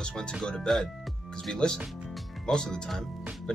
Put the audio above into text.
Us when to go to bed, because we listened most of the time. But